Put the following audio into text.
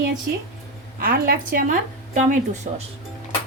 নিয়েছি। আর লাগছে আমার টমেটো সস।